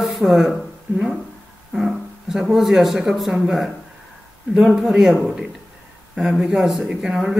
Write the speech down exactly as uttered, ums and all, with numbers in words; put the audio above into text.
Uh, you know, uh, suppose you are stuck up somewhere, don't worry about it, uh, because you can always.